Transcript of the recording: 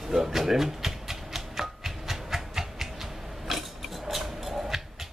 גרגרים.